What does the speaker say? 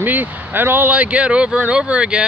Me, and all I get over and over again.